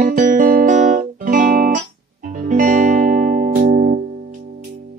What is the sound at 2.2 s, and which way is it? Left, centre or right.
Music, right.